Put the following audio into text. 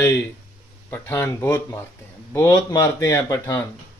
पठान बहुत मारते हैं, बहुत मारते हैं पठान।